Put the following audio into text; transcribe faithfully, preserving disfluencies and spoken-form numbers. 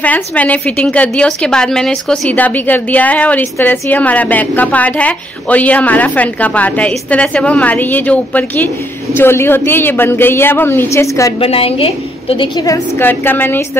Friends मैंने fitting कर दिया, उसके बाद मैंने इसको सीधा भी कर दिया है और इस तरह से ये हमारा बैक का पार्ट है और ये हमारा फ्रंट का पार्ट है। इस तरह से अब हमारी ये जो ऊपर की चोली होती है ये बन गई है। अब हम नीचे स्कर्ट बनाएंगे। तो देखिए फ्रेंड्स स्कर्ट का मैंने इस तरह।